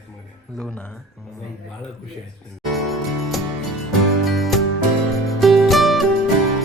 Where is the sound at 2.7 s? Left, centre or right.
Centre.